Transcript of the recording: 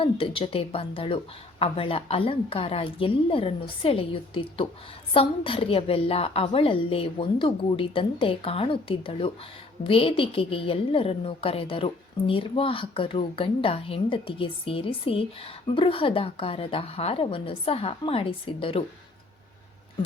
ಜೊತೆ ಬಂದಳು. ಅವಳ ಅಲಂಕಾರ ಎಲ್ಲರನ್ನೂ ಸೆಳೆಯುತ್ತಿತ್ತು. ಸೌಂದರ್ಯವೆಲ್ಲ ಅವಳಲ್ಲೇ ಒಂದುಗೂಡಿದಂತೆ ಕಾಣುತ್ತಿದ್ದಳು. ವೇದಿಕೆಗೆ ಎಲ್ಲರನ್ನೂ ಕರೆದರು. ನಿರ್ವಾಹಕರು ಗಂಡ ಹೆಂಡತಿಗೆ ಸೇರಿಸಿ ಬೃಹದಾಕಾರದ ಹಾರವನ್ನು ಸಹ ಮಾಡಿಸಿದ್ದರು.